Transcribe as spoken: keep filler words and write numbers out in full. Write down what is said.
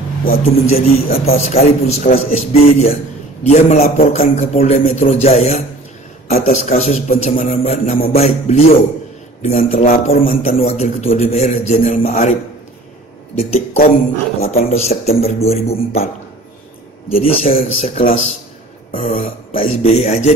Waktu menjadi apa sekalipun sekelas S B Y dia, dia melaporkan ke Polda Metro Jaya atas kasus pencemaran nama baik beliau dengan terlapor mantan Wakil Ketua D P R Zainal Ma'arif, Detikcom delapan belas September dua ribu empat. Jadi se- sekelas uh, Pak S B Y aja.